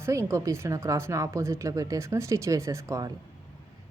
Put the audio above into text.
ఇంకో పీస్లో ఉన్న క్రాస్ను ఆపోజిట్లో పెట్టేసుకుని స్టిచ్ వేసేసుకోవాలి.